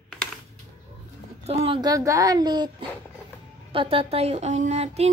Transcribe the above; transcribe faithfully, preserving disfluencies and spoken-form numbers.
Kung magagalit, patatayuan natin.